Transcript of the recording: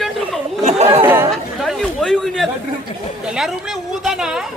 தண்ணி ஒழுகுனே. எல்லா ரூம்லயும் ஊதானா?